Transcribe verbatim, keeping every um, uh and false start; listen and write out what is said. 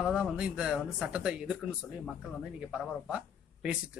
தான் வந்து இந்த வந்து சட்டத்தை எதிர்க்குன்னு சொல்லி மக்கள் வந்து இன்னைக்கு பரபரப்பா பேசிட்டு.